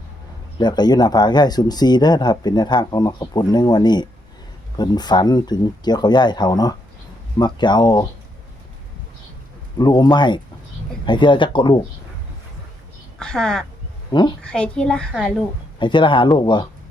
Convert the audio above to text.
แล้วก็อยู่หน้าผากยาย 04 เด้อนะครับ เป็นแนวทางของน้องข้าวปุ้นในงวดนี้ เพิ่นฝันถึงเกี่ยวกับยายเฒ่าเนาะ มักจะเอาลูกอมมาให้ ให้ทีละจักลูก ห้า หือ ให้ทีละห้าลูก ให้ทีละห้าลูกบ่